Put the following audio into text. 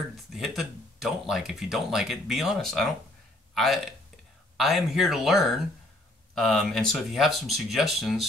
Hit the don't like. If you don't like it, be honest. I am here to learn. And so if you have some suggestions,